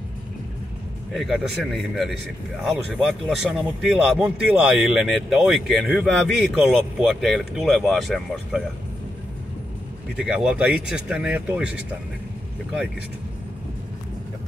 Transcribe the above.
Ei kai tässä sen ihmeellisimpiä. Halusin vaan tulla sanoa mun tilaajilleni, että oikein hyvää viikonloppua teille, tulevaa semmoista. Ja pitäkää huolta itsestänne ja toisistanne ja kaikista. Ja